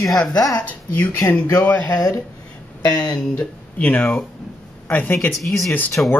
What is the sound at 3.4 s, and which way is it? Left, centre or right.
Speech, left.